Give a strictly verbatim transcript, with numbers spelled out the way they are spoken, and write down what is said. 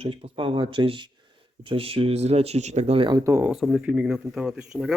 Część pospawać, część, część zlecić i tak dalej, ale to osobny filmik na ten temat jeszcze nagram.